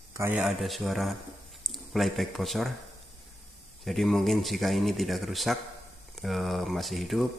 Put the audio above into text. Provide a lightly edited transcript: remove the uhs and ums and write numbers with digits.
Kayak ada suara flyback bocor. Jadi mungkin jika ini tidak rusak, masih hidup.